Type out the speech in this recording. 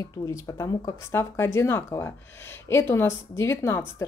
Турить, потому как вставка одинаковая. Это у нас 19